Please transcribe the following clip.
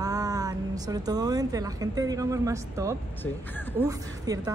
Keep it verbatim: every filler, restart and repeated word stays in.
Sobre todo entre la gente, digamos, más top. Sí. Uf, cierta.